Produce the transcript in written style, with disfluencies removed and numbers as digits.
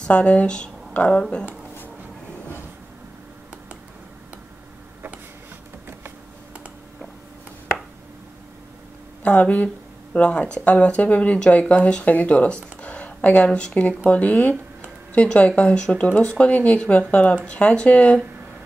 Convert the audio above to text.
سرش قرار بدم. به همین راحتی. البته ببینید جایگاهش خیلی درست. اگر روش کلیک کنید می‌تونید جایگاهش رو درست کنید. یک مقدارم کجه.